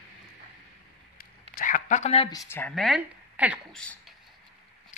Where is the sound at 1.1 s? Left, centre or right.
Left.